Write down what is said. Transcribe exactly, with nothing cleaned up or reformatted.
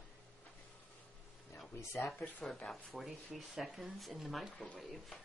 Now we zap it for about forty-three seconds in the microwave.